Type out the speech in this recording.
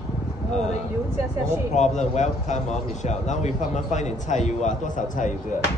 然后我的油加下 No 去。 problem, welcome 哦，Michelle。然后我们放一点菜油啊，多少菜油这个？